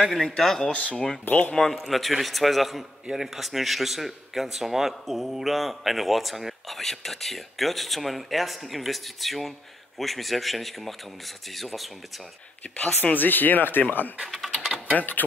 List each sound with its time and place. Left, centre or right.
0.1 s a man's voice: centre
0.6 s speech: left
0.9 s speech: centre
1.2 s speech: left
1.6 s a man's voice: centre
13.0 s speech: left